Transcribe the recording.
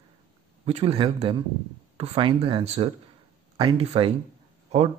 which will help them to find the answer, identifying or